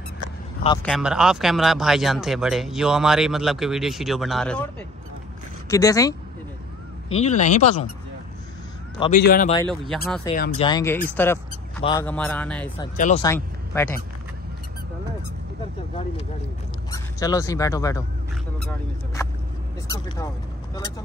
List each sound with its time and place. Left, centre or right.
0.8 s speech: centre
5.7 s speech: centre
7.1 s speech: left
9.2 s speech: left
9.6 s speech: centre
10.3 s speech: left; by 12.7 s centre
12.7 s speech: centre
13.2 s speech: centre
16.9 s speech: centre